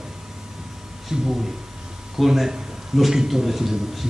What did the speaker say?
Siboni con lo scrittore.